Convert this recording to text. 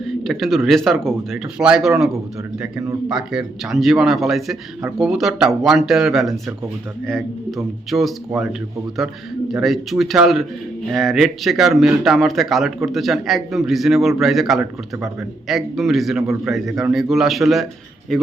এটা কিন্তু রেসার কবুতর, এটা ফ্লাই করানো কবুতর। দেখেন ওর পাকের ঝাঞ্জি বানায় ফেলাইছে। আর কবুতরটা ওয়ান টেলের ব্যালেন্সের কবুতর, একদম জোস কোয়ালিটির কবুতর। যারা এই চুইঠাল রেড চেকার মেলটা আমার থেকে কালেক্ট করতে চান, একদম রিজনেবল প্রাইসে কালেক্ট করতে পারবেন, একদম রিজনেবল প্রাইসে। কারণ এগুলো আসলে